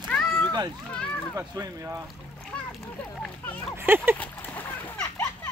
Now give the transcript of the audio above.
You guys swim, yeah.